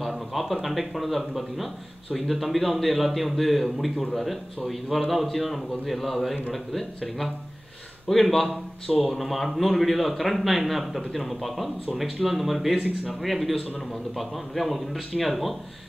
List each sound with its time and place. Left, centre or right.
0.0 s a man's voice: centre
12.7 s speech: right
13.2 s a man's voice: centre